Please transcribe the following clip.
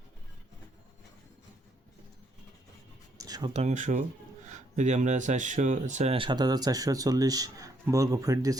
শতাংশ যদি আমরা 7440 বর্গ ফিট দিয়ে।